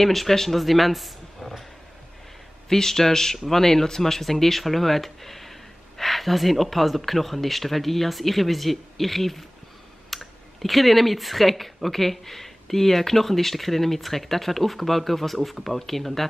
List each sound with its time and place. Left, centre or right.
0.0 s speech: centre
2.7 s speech: centre